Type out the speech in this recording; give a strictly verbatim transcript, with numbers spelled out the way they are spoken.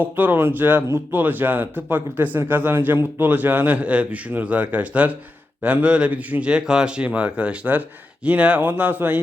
Doktor olunca mutlu olacağını, tıp fakültesini kazanınca mutlu olacağını e, düşünürüz arkadaşlar. Ben böyle bir düşünceye karşıyım arkadaşlar. Yine ondan sonra.